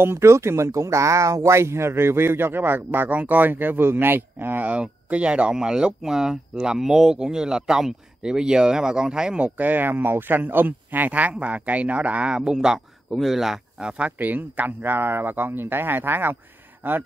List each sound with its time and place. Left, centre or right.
0.0 s speech: right; by 9.5 s centre
9.6 s speech: right